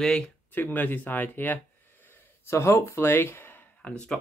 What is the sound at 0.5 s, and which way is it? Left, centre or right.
Speech, left.